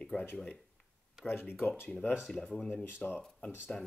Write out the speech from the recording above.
It gradually got to university level, and then you start understanding.